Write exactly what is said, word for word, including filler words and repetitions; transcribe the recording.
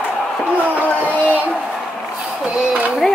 One, two.